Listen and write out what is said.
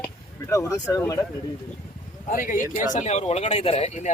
ಬಿಟ್ರೆ ಉರುಳು ಸೇವೆ ಮಾಡಕ್ ರೆಡಿ ಇದೀವಿ. ಸರ್, ಈಗ ಈ ಕೇಸಲ್ಲಿ ಅವರು ಒಳಗಡೆ ಇದ್ದಾರೆ ಇಲ್ಲಿ.